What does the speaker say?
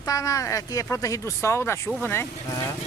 Aqui é protegido do sol, da chuva, né? É.